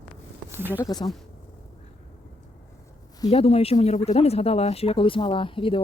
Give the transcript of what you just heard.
Вже яка краса. І я думаю, що мені робити далі. Згадала, що я колись мала відео.